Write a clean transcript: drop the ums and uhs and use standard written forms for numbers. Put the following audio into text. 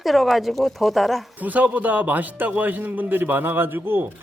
들어가지고 더 달아. 부사보다 맛있다고 하시는 분들이 많아가지고.